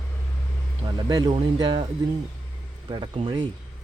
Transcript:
നല്ല ബലൂണിന്റെ ഇതിന് കിടക്കുമ്പോഴേ.